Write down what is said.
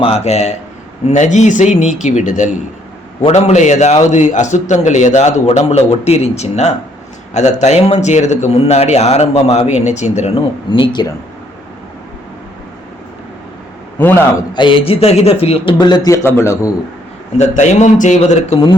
நஜீஸை நீக்கிவிடுதல். உடம்புல ஏதாவது அசுத்தங்கள் ஏதாவது உடம்புல ஒட்டி இருந்துச்சுன்னா அதை தயம்மம் செய்கிறதுக்கு முன்னாடி ஆரம்பமாகவே என்ன செய்திடணும், நீக்கிடணும். மூணாவது, எஜிதகித ஃபில் கிப்லத்தி கபலஹு, அந்த தயமம் செய்வதற்கு.